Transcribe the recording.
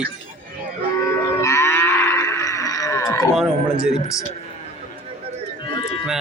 சுத்தமான உம்பளஞ்சேரி பஸ்.